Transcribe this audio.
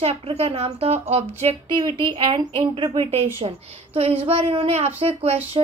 Chapter का नाम था objectivity and interpretation. तो इस बार इन्होंने आपसे क्वेश्चन